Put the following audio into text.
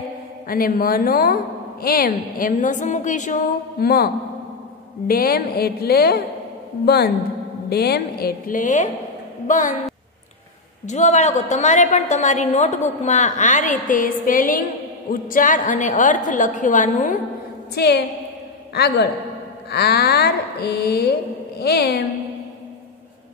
અને મનો એમ, એમનો શું મૂકીશું? મ. ડેમ એટલે બંધ, ડેમ એટલે બંધ. જુઓ બાળકો, તમારે પણ તમારી નોટબુકમાં આ રીતે સ્પેલિંગ, ઉચ્ચાર અને અર્થ લખવાનું છે. આગળ RAM.